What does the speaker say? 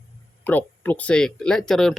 ปรกปลุกเสกและเจริญ